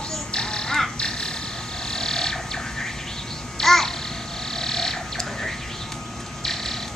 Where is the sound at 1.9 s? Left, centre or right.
Centre.